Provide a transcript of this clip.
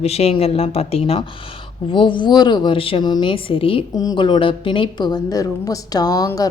விஷயங்கள்லாம் பார்த்திங்கன்னா ஒவ்வொரு வருஷமுமே சரி உங்களோட பிணைப்பு வந்து ரொம்ப ஸ்ட்ராங்காக.